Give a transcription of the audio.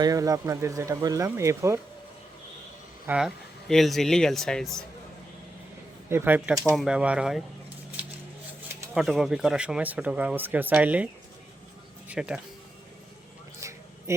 হলো আপনাদের যেটা বললাম A4 আর LG legal size. A5টা কম ব্যবহার হয়, ফটোকপি করার সময় ছোটো কাগজ কেউ চাইলেই সেটা।